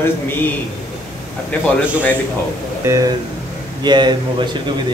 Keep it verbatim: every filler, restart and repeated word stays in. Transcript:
मी अपने फॉलोअर्स को मैं दिखाओ। ये मुबशिर को भी।